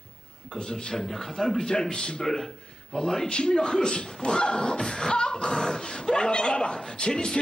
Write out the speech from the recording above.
Kızım sen ne kadar güzelmişsin böyle. Vallahi içimi yakıyorsun. Vallahi bana bak. Seni.